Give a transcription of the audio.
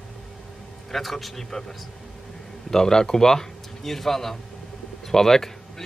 Red Hot Chili Peppers. Dobra, Kuba? Nirvana. Sławek?